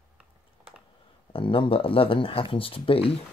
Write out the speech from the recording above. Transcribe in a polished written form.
And number 11 happens to be